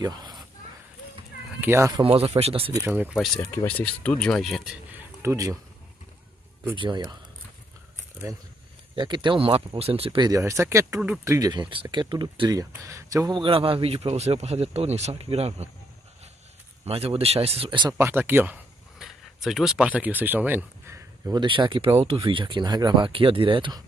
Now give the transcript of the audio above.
Ó. Aqui é a famosa festa da cereja, vamos ver o que vai ser. Aqui vai ser isso tudinho aí, gente. Tudinho. Tudinho aí, ó. Tá vendo? E aqui tem um mapa pra você não se perder, ó. Isso aqui é tudo trilha, gente. Isso aqui é tudo trilha. Se eu for gravar vídeo pra você, eu vou passar o dia todo só aqui gravando. Mas eu vou deixar essa parte aqui, ó. Essas duas partes aqui, vocês estão vendo? Eu vou deixar aqui pra outro vídeo aqui. Nós vamos gravar aqui, ó, direto.